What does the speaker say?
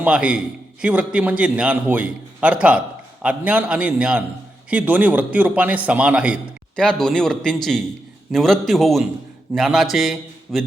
आहे. ही वृत्ती म्हणजे ज्ञान होय. अर्थात अज्ञान आणि ज्ञान ही दोन्ही वृत्तीरूपाने समान आहेत. त्या दोन्ही वृत्तींची निवृत्ती होऊन ज्ञानाचे.